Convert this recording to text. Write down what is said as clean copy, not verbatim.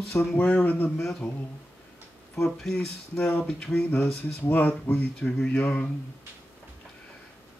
Somewhere in the middle, for peace now between us is what we do yearn.